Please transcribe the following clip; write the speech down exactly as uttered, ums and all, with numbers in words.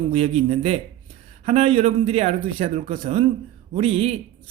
구역이 있는데, 하나 여러분들이 알아두셔야 될 것은 우리